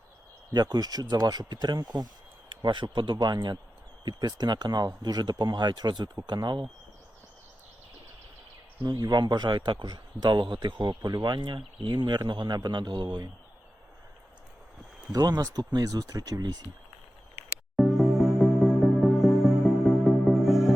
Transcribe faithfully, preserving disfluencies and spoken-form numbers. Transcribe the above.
Дякую за вашу підтримку, ваше вподобання, підписки на канал дуже допомагають розвитку каналу. Ну і вам бажаю також вдалого тихого полювання і мирного неба над головою. До наступної зустрічі в лісі.